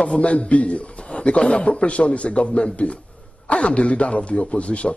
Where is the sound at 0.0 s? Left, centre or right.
Left.